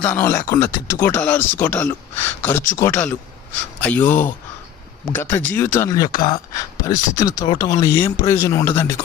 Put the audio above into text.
లేకుండా తిట్టుకోటాలు, అరుచుకోటాలు, ఖర్చుకోటాలు. అయ్యో, గత జీవితం యొక్క పరిస్థితిని తవ్వటం వల్ల ఏం ప్రయోజనం ఉండదండి.